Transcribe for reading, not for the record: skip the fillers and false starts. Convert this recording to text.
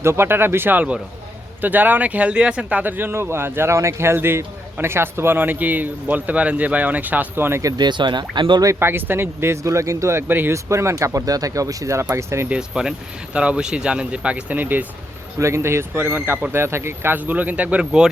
দোপাট্টাটা বিশাল বড়। তো যারা অনেক হেলদি আছেন তাদের জন্য, যারা অনেক হেলদি, অনেক স্বাস্থ্যবান, অনেকেই বলতে পারেন যে ভাই অনেক স্বাস্থ্য, অনেকের ড্রেস হয় না। আমি বলবো এই পাকিস্তানি ড্রেসগুলো কিন্তু একবারে হিউজ পরিমাণ কাপড় দেওয়া থাকে। অবশ্যই যারা পাকিস্তানি ড্রেস পরেন তারা অবশ্যই জানেন যে পাকিস্তানি ড্রেসগুলো কিন্তু হিউজ পরিমাণ কাপড় দেওয়া থাকে। কাজগুলো কিন্তু একবার।